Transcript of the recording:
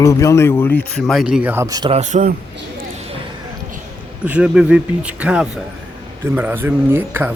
Ulubionej ulicy Meidlinger Hauptstrasse, żeby wypić kawę. Tym razem nie kawę.